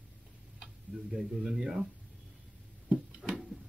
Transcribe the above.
This guy goes in here.